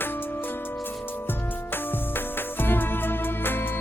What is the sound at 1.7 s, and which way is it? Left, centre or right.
Music, left.